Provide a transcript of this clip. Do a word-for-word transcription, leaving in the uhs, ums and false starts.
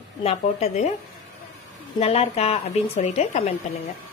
நான் போட்டது நல்லா இருக்கா அப்படின்னு சொல்லிட்டு கமெண்ட் பண்ணுங்க.